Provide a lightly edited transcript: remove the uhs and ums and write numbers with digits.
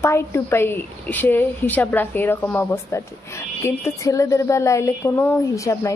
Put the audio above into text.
পাই two পাই সে হিসাব রাখে, এরকম অবস্থা। কিন্তু ছেলেদের বেলা এলে কোনো হিসাব নাই।